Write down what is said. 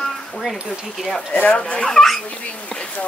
We're gonna go take it out tomorrow And I don't think night. we'll be leaving until.